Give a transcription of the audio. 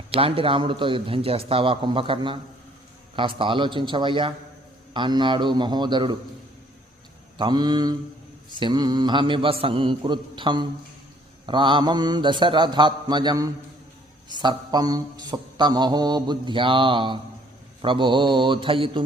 అట్లాంటి రాముడితో యుద్ధం చేస్తావా కుంభకర్ణ? కాస్త ఆలోచించవయ్యా అన్నాడు మహోదరుడు. తం సింహమివ సంక్రుద్ధం రామం దశరథాత్మజం సర్పం సుప్తమహో బుద్ధ్యా ప్రబోధయితు.